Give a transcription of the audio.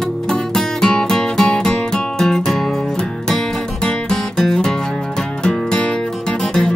(no speech)